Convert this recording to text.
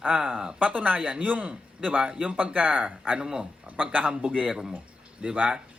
patunayan yung, 'di ba, yung pagka ano mo, pagkahambugero mo, 'di ba?